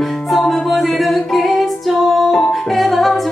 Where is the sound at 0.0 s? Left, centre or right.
Centre.